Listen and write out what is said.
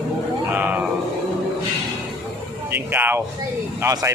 ยิงกาว เอาใส่